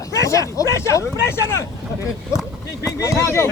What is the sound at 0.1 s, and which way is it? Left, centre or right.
Speech, left.